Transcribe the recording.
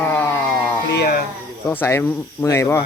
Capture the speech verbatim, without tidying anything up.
เพลีย สงสัยเมื่อยบ่